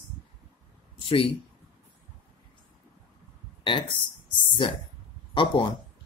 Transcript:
3 x z upon.